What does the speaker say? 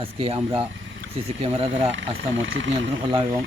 আজকে আমরা CC camera দ্বারা আস্থা মসজিদ নিয়ন্ত্রণ করলাম এবং।